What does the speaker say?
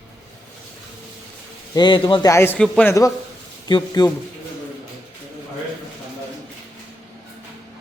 हे तुम्हाला ते आईस क्यूब पण येतो बघ, क्यूब क्यूब.